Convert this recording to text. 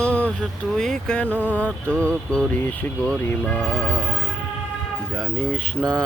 তুই কেন অত করিস গরিমা, জানিস না।